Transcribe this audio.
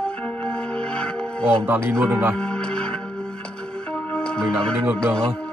Ồ, ông ta đi luôn đường này. Mình lại phải đi ngược đường thôi.